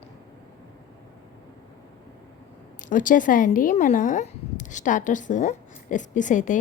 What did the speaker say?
వచ్చేసాయండి మన starters recipes అయితే.